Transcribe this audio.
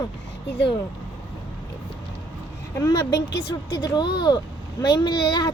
ಇದು ಅಮ್ಮ ಬೆಂಕಿ ಸುಡ್ತಿದ್ರು, ಮೈ ಮೇಲೆಲ್ಲ.